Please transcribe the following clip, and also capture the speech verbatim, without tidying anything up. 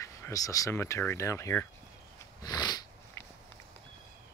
There's the cemetery down here.